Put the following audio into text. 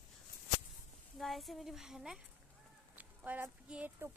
Guys ये मेरी बहन है और अब ये टोपी।